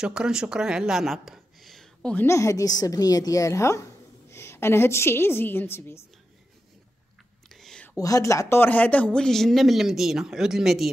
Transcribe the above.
شكرا شكرا على la nappe. وهنا هذه السبنيه ديالها، أنا هادشي عي زينت بيه. وهاد العطور هذا هو اللي جنا من المدينة، عود المدينة.